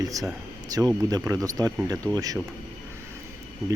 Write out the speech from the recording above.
Цього буде предостатньо для того, щоб.